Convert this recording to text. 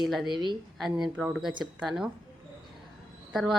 శీలాదేవి అని నేను ప్రౌడ్గా చెప్తాను. తర్వాత.